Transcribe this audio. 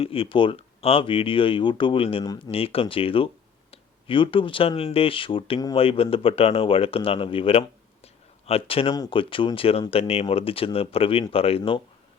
ഇപ്പോൾ ആ വീഡിയോ യൂട്യൂബിൽ നിന്നും നീക്കം ചെയ്തു. യൂട്യൂബ് ചാനലിന്റെ ഷൂട്ടിങ്ങുമായി ബന്ധപ്പെട്ടാണ് വഴക്കെന്നാണ് വിവരം. അച്ഛനും കൊച്ചുവും ചേർന്ന് തന്നെ മർദ്ദിച്ചെന്ന് പ്രവീൺ പറയുന്നു.